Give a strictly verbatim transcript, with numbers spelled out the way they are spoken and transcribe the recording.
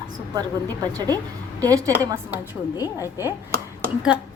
సూపర్గా ఉంది పచ్చడి. టేస్ట్ అయితే మస్తు మంచిగా ఉంది. అయితే ఇంకా.